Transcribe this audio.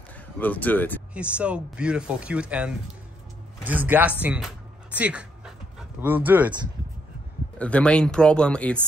We'll do it. He's so beautiful, cute and disgusting tick. We'll do it. The main problem is